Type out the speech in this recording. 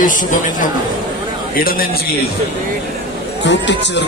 ശുഭമെന്നും ഇടനെഞ്ചിൽ കൂട്ടിച്ചേർ.